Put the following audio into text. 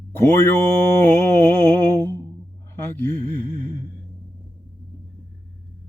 고요하게.